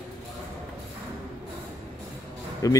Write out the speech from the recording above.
Eu me